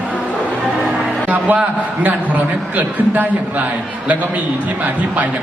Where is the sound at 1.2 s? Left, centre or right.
Right.